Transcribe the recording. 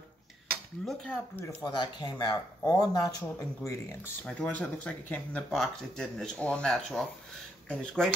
Look how beautiful that came out. All natural ingredients. My daughter said it looks like it came from the box. It didn't. It's all natural. And it's great.